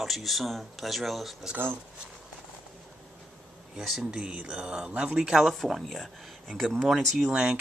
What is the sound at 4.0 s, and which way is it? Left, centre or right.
Speech, centre.